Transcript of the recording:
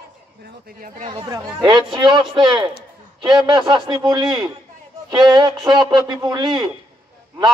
Έτσι ώστε και μέσα στη Βουλή και έξω από τη Βουλή να